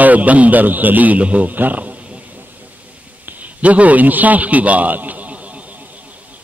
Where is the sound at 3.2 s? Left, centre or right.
Right.